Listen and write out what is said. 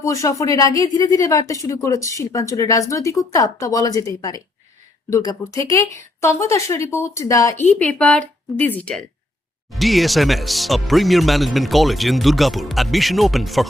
সফরের আগে ধীরে ধীরে বাড়তে শুরু করেছে শিল্পাঞ্চলের রাজনৈতিক উত্তাপ, তা বলা যেতেই পারে। দুর্গাপুর থেকে তন্ময় দাসের report, the E paper digital. DSMS, a premier management college in Durgapur. Admission open for